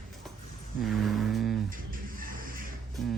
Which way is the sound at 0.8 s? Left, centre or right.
Centre.